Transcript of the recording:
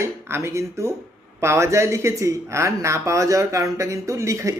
আমি কিন্তু পাওয়া যায় লিখেছি, আর না পাওয়া যাওয়ার কারণটা কিন্তু